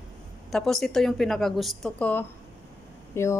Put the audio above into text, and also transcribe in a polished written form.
Tapos ito yung pinakagusto ko. Yung